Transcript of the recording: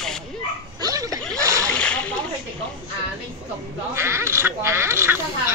我講佢哋講啊，你做咗個真係。